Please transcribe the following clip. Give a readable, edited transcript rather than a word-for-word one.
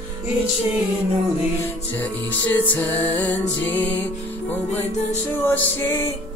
一起努力。这一世曾经，后悔的是我心。